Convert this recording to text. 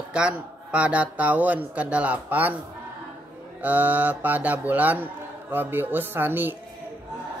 Pada tahun ke-8 pada bulan Rabius Tsani.